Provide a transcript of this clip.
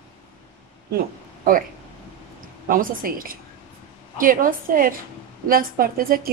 No, ok. Vamos a seguir. Quiero hacer las partes de aquí.